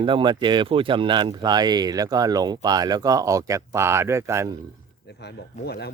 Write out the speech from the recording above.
ต้องมาเจอผู้ชำนาญไพรแล้วก็หลงป่าแล้วก็ออกจากป่าด้วยกัน นายพรานบอกมั่วแล้ว